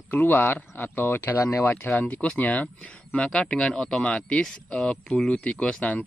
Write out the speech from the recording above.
keluar atau jalan lewat jalan tikusnya, maka dengan otomatis bulu tikus nanti.